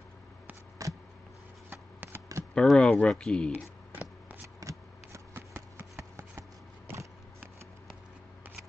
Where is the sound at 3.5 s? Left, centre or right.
Right.